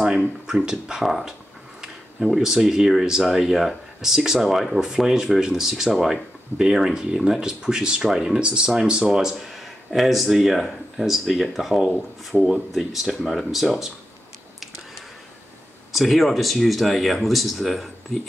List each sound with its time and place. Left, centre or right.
0.5 s speech: centre
1.0 s speech: centre
2.3 s speech: centre
15.9 s speech: centre